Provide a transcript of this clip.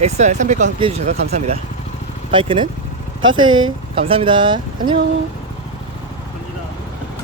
SR300과 함께 해주셔서 감사합니다. 바이크는 타세. 감사합니다. 안녕.